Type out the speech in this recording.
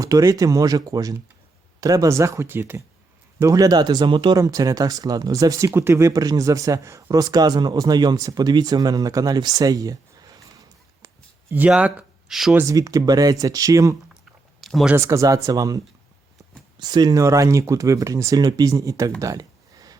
Повторити може кожен. Треба захотіти. Доглядати за мотором — це не так складно. За всі кути випередження, за все розказано, ознайомтеся, подивіться, у мене на каналі все є. Як, що звідки береться, чим може сказатися вам сильно ранній кут випередження, сильно пізній і так далі.